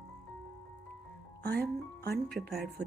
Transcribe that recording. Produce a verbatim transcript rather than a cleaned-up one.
I am unprepared for